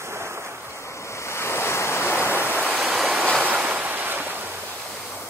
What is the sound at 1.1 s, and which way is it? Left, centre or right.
Waves, left.